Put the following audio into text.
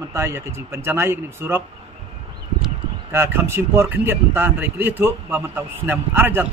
Mynta ïa ka jingpynjanai ïa kane ka surok. Ka kham shim por khyndiat mynta, hynrei ki la ïathuh ba mynta u snem 2000.